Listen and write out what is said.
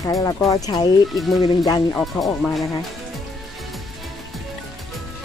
แล้วเราก็ใช้อีกมือหนึ่งดันออกเขาออกมานะคะ